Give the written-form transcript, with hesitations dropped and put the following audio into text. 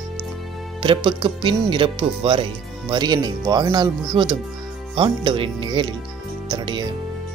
பிறப்புக்கு பின் இறப்பு வரை மரியன்னை வாழ்நாள் முழுவதும் ஆண்டவரின் நிழலில் தன்னுடைய